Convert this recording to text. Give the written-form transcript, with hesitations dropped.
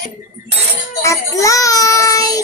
At like!